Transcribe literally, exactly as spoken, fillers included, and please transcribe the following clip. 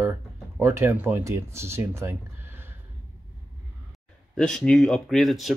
Or ten point eight, it's the same thing. This new upgraded Super